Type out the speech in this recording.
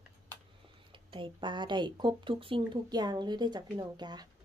ได้ปลาได้ครบทุกสิ่งทุกอย่างเลยเด้อจ้ะพี่น้องจ้า